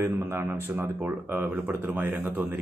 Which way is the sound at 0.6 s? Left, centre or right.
Right.